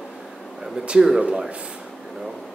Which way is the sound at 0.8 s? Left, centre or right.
Centre.